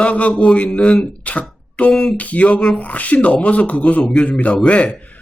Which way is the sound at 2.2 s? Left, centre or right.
Left.